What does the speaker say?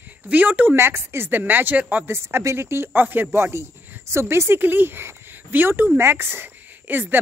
VO₂ max is the measure of this ability of your body. So basically, VO₂ max is the